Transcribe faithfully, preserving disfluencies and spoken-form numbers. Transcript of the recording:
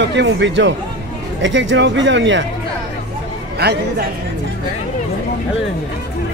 Ke mo video. Ek ek jana video niya. Ai.